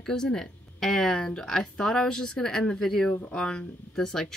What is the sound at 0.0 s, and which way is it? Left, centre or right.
A woman's voice, centre.